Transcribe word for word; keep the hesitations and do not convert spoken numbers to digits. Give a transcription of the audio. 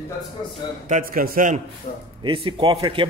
Tá descansando. Tá descansando? Tá. Esse cofre aqui é